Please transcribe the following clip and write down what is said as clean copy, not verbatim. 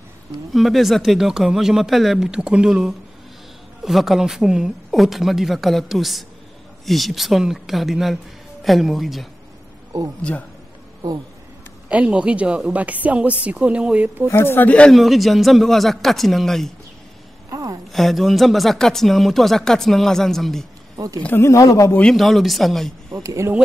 Mabe eza te. Donc moi je m'appelle Butu Kondolo Vakalamfumu, autrement dit Vakalatos Gibson Cardinal El Moridia. Oh. Dia. Oh. El Moridia, obakisi yango sikoyo ndenge oye poto. C'est-à-dire El Moridia, Nzambe oyo aza kati na ngai. Ah. Donc Nzambe aza kati na ngai, moto aza kati na ngai aza Nzambe. Nde naoloba boye, moto alobisa ngai. Ok, elongo.